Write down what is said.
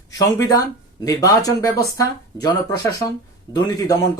সংবিধান, নির্বাচন ব্যবস্থা, জনপ্রশাসন, দুর্নীতি দমন।